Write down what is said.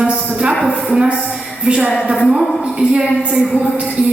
Нас потрапив. У нас вже давно є цей гурт і.